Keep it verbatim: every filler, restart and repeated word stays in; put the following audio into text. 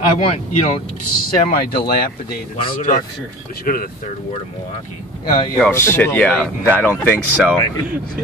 I want, you know, semi-dilapidated structure. We should go to the third ward of Milwaukee. Uh, yeah, oh shit, yeah. I don't think so. Right.